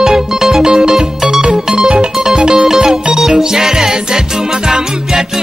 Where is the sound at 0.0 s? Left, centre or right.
Centre.